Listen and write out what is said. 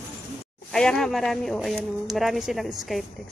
Kaya nga marami, oh, ayan oh. Marami silang Skyflakes.